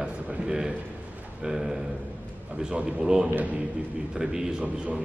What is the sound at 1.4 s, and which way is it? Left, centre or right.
A man's voice, centre.